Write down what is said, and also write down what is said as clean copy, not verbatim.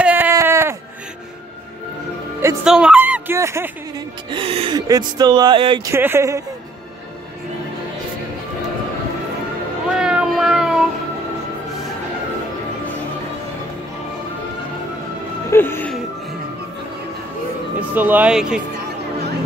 Yeah! It's the Lion King! It's the Lion King! Meow, meow. It's the Lion King.